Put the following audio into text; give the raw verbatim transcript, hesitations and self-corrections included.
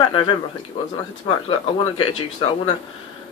About November, I think it was, and I said to Mike, look, I want to get a juicer, I want to